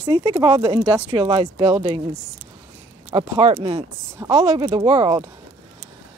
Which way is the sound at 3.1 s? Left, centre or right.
Right.